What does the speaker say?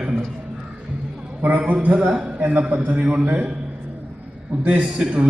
പ്രബുദ്ധത എന്ന പദ്ധതി കൊണ്ട് ഉദ്ദേശിച്ചിട്ടുള്ള.